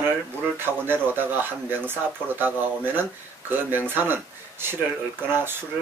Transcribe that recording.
물을 타고 내려오다가 한 명사 앞으로 다가오면은 그 명사는 시를 읊거나 수를.